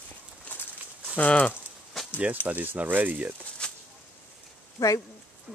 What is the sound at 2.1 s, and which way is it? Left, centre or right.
Speech, right.